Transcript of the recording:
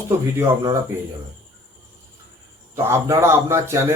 Video আপনারা পেয়ে যাবেন। তো আপনারা আপনার চ্যানেল।